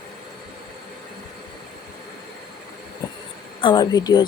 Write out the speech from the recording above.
আমার ভিডিও।